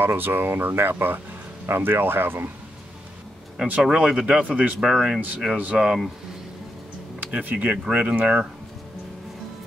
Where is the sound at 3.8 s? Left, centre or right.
Centre.